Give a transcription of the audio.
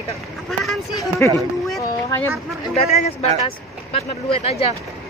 Apaan sih orang duet? Oh, hanya berarti hanya sebatas partner duet aja.